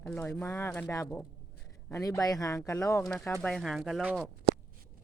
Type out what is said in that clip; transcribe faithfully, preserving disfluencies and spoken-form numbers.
อร่อยมากอันดาบอก อันนี้ใบหางกระรอกนะคะ ใบหางกระรอก